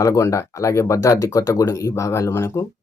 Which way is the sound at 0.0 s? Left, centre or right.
Left.